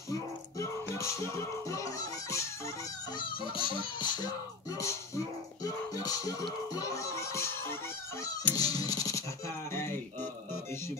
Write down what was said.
Hey, it's your.